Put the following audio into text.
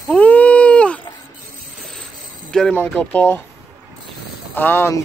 Woo! Get him, Uncle Paul.